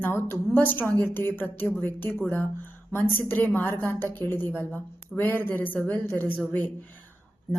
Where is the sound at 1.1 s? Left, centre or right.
Left.